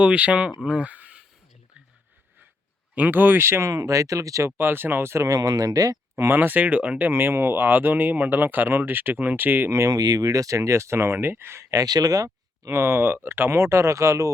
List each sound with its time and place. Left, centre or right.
0.0 s speech: centre
2.9 s speech: right
3.7 s speech: right
4.5 s speech: right
5.3 s speech: right
6.1 s speech: right
7.1 s speech: right
9.9 s speech: right
11.7 s speech: right
12.6 s speech: right